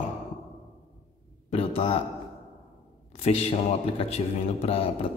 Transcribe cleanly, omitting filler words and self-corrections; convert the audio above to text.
Para eu estar fechando o aplicativo indo para